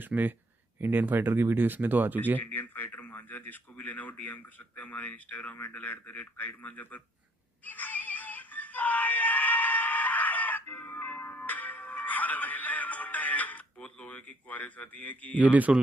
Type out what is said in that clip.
इसमें Indian fighter की video इसमें तो आ चुकी है। इंडियन फाइटर मांझा जिसको भी लेना वो डीएम कर सकते हैं हमारे Instagram handle @kitemanja पर। बहुत लोगों की क्वारीज आती है कि ये भी सुन।